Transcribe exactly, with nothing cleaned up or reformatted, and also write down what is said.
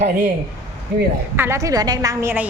ค่นี้เองไม่มีอะไร อ่ะแล้วที่เหลือในลังมีอะไร